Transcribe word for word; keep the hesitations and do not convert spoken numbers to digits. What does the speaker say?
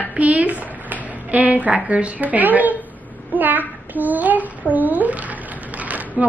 Peas and crackers, her favorite. I need snack peas, please.